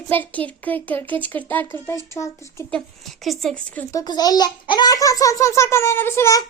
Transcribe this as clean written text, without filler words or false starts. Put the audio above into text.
41, 42, 43, 44, 45, 46, 47, 48, 49, 50. Önüm arkam sağım solum saklanmayan ebesi ve.